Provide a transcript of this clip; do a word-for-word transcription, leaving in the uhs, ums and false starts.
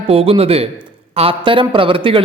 പോകുന്നത് അത്തരം പ്രവൃത്തികളിൽ.